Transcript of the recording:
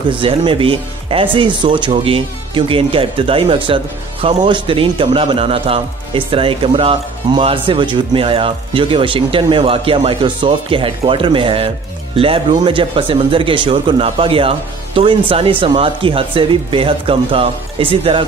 के ज़हन में भी ऐसी ही सोच होगी, क्योंकि इनका इब्तदाई मकसद खामोश तरीन कमरा बनाना था। इस तरह एक कमरा मार्स से वजूद में आया, जो कि वाशिंगटन में वाक़या माइक्रोसॉफ्ट के हेडक्वार्टर में है। लैब रूम में जब पस मंज़र के शोर को नापा गया तो वो इंसानी समात की हद से भी बेहद कम था। इसी तरह।